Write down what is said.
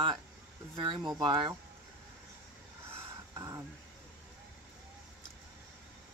Not very mobile.